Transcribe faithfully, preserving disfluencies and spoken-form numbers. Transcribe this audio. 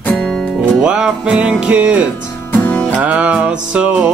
Wife and kids, house so.